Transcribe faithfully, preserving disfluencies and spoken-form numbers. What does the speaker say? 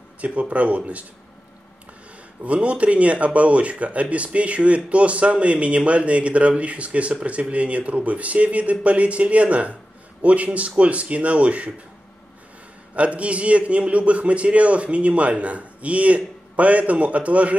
теплопроводность. Внутренняя оболочка обеспечивает то самое минимальное гидравлическое сопротивление трубы. Все виды полиэтилена очень скользкие на ощупь. Адгезия к ним любых материалов минимальна, и поэтому отложение